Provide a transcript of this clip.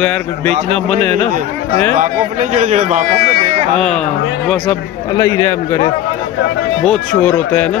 यार कुछ बेचना मन है ना, वाकिफ नहीं, जेड़े जेड़े वाकिफ ने। हाँ बस अब अल्लाह ही रहम करे, बहुत शोर होता है ना।